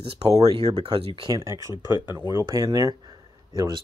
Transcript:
This pole right here, because you can't actually put an oil pan there, it'll just